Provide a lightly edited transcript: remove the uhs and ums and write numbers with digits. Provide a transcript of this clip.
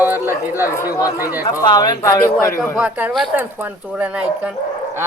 એટલે જેટલા વિષય ઊભા થઈ જાય ખબર પાવડે ને પાવડે હોય તો ફોન કરવા તા ને ફોન ચોરાના આઈકન.